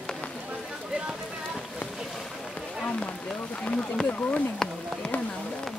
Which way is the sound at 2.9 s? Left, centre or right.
Left.